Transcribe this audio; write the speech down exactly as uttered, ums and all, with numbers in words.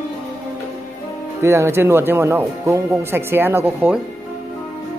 Tuy rằng nó chưa nuột nhưng mà nó cũng cũng sạch sẽ, nó có khối.